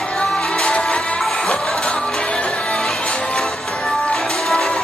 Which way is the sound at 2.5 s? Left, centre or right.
Centre.